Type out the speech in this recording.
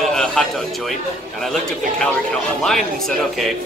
A hot dog joint, and I looked up the calorie count online and said, okay,